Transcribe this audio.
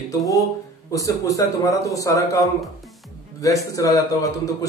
तो वो उससे पूछता है तुम्हारा तो सारा काम व्यस्त चला जाता होगा, तुम तो कुछ।